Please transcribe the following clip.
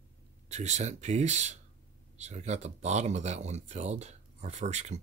2-cent piece. So we got the bottom of that one filled. Our first